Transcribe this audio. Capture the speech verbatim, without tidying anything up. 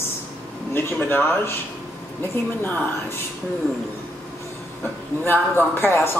Nicki Minaj? Nicki Minaj. Hmm. No, I'm gonna pass.